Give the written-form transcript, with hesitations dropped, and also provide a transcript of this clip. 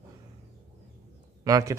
Market.